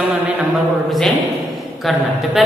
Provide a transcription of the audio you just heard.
हमें नंबर को रिप्रेजेंट करना है। तो।